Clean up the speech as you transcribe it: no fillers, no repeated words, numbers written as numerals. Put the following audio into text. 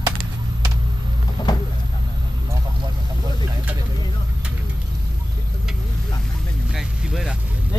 รอขบวนขบวนไหนก็เด็ด ใครพี่เบิร์ดเหรอ?